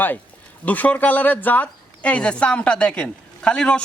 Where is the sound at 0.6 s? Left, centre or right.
Centre.